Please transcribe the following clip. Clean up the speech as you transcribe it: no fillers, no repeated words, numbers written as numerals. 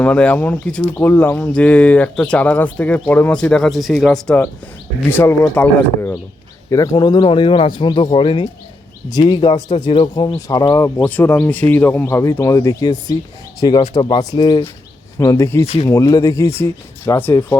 মানে এমন কিছু করলাম যে একটা চারা গাছ থেকে পরের মাসেই দেখাচ্ছে সেই গাছটা বিশাল বড় তাল গাছ হয়ে গেল। এটা কোনোদিনও অনির্বাণ আজ পর্যন্ত করেনি। যেই গাছটা যেরকম সারা বছর আমি সেই রকমভাবেই তোমাদের দেখিয়ে এসেছি। সেই গাছটা বাঁচলে দেখিয়েছি, মরলে দেখিয়েছি, গাছে ফল।